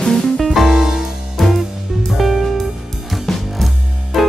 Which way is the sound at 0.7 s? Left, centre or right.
Centre.